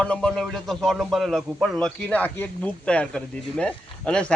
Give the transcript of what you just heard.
નંબરનો વિડીયો તો 100 નંબરે લખું, પણ લખીને આખી એક બુક તૈયાર કરી દીધી મેં અને.